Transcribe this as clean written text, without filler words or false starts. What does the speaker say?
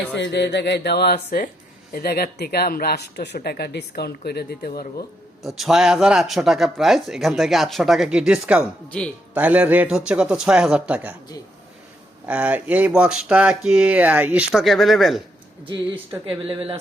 এই জায়গায় দেওয়া আছে, এই জায়গার থেকে আমরা 800 টাকা ডিসকাউন্ট করে দিতে পারবো। তো 6800 টাকা প্রাইস, এখান থেকে 800 টাকা কি ডিসকাউন্ট? জি। তাহলে রেট হচ্ছে কত? 6000 টাকা। জি। এই বক্সটা কি স্টক অ্যাভেলেবেল? জি, স্টক অ্যাভেলেবেল।